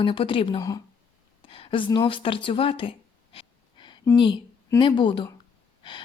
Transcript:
Непотрібного. Знов старцювати? Ні, не буду.